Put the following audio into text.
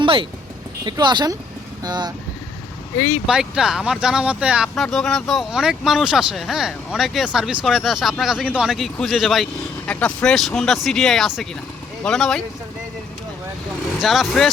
ভাই একটু আসেন। এই বাইকটা আমার জানা মতে আপনার দোকানে তো অনেক মানুষ আসে, হ্যাঁ, অনেকে সার্ভিস করাতে আসে আপনার কাছে, কিন্তু অনেকেই খুঁজে যে ভাই একটা ফ্রেশ হোন্ডা সিডিআই আছে কিনা, বলে না ভাই? যারা ফ্রেশ।